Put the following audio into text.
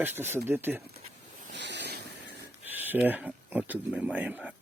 Решта садити ще отут ми маємо.